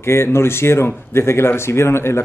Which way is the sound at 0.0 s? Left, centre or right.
Left.